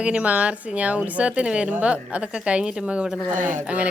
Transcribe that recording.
ഇനി മാർച്ച് ഞാൻ ഉത്സവത്തിന് വരുമ്പോൾ അതൊക്കെ കഴിഞ്ഞിട്ട് നമുക്ക് ഇവിടുന്ന് കുറേ അങ്ങനെ.